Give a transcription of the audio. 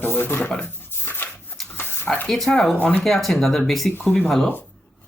Way হতে পারে। আর এছাড়াও অনেকে আছেন যাদের বেসিক খুবই ভালো।